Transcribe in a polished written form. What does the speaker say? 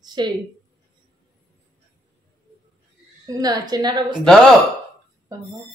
সেই না চেনার অবস্থা। দাঁড়াও। বাবা।